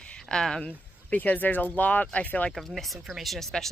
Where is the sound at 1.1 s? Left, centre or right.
Left.